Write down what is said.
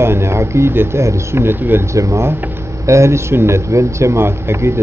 Akidet ehli sünneti vel cemaat, ehli sünnet vel cemaat.